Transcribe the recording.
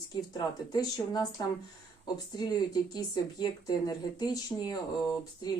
Втрати. Те, що в нас там обстрілюють якісь об'єкти енергетичні, обстрілюють.